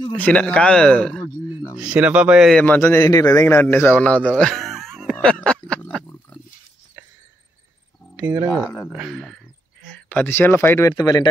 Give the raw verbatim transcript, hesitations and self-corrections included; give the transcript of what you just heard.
చిన్న కాదు, చిన్న పాప మంచం చేసి హృదయం అంటే సవర్ణవుతావు. పది చేనులో ఫైట్ పెడితే భలే.